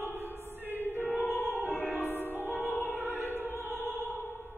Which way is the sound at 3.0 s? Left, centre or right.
Right.